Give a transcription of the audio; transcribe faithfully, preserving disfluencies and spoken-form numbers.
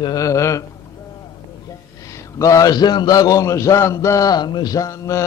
Karşında konuşan danışanı.